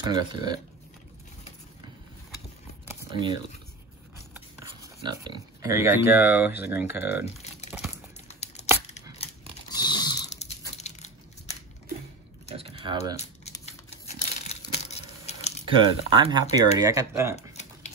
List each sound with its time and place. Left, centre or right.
0.0 s speech: centre
2.9 s a sound: centre
4.8 s pig: centre
5.6 s speech: centre
8.3 s tearing: left
9.2 s a sound: centre
12.4 s typing: right
13.1 s crumpling: left
15.7 s speech: centre
17.4 s a sound: left